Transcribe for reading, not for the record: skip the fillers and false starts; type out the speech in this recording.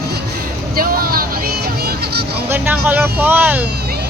Jowa nga kami, jowa. Ang gandang colorful.